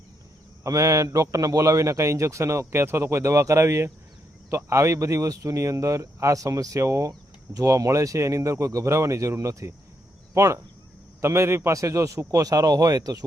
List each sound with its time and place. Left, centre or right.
0.6 s a man's voice: right